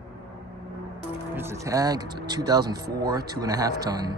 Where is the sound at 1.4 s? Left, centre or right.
Centre.